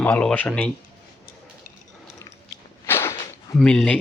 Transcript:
ভালোবাসা নেই, মিল নেই।